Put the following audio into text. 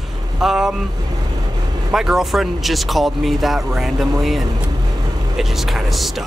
My girlfriend just called me that randomly and it just kind of stuck.